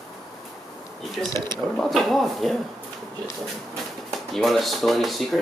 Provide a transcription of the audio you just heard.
You just said. What about the vlog? Yeah. Just saying. You want to spill any secrets?